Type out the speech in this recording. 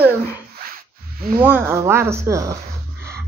Won a lot of stuff.